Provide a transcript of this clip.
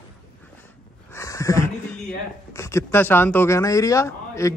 पुरानी दिल्ली है। कितना शांत हो गया ना एरिया। एक।